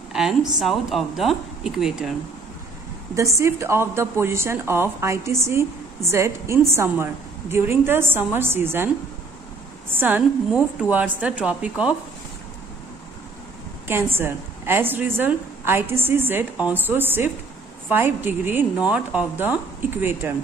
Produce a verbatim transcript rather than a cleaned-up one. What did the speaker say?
And south of the equator. The shift of the position of I T C Z in summer. During the summer season, sun moved towards the Tropic of Cancer. As result, I T C Z also shift five degree north of the equator.